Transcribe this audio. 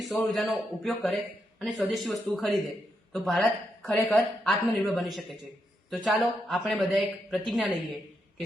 સૌર ઉર્જાનો ઉપયોગ કરે અને સ્વદેશી વસ્તુઓ ખરીદે, તો ભારત ખરેખર આત્મનિર્ભર બની શકે છે. તો ચાલો આપણે બધા એક પ્રતિજ્ઞા લઈએ કે.